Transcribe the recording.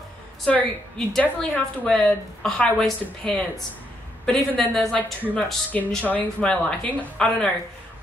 So you definitely have to wear a high-waisted pants, but even then there's like too much skin showing for my liking. I don't know.